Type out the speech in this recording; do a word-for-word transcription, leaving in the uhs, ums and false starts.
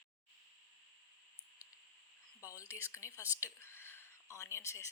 Bowl తీసుకుని first onions వేసి.